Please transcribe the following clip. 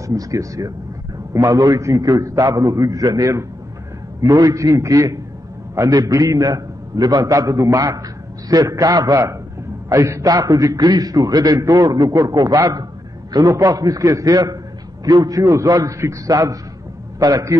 Me esquecer. Uma noite em que eu estava no Rio de Janeiro, noite em que a neblina levantada do mar cercava a estátua de Cristo Redentor no Corcovado, eu não posso me esquecer que eu tinha os olhos fixados para aquilo.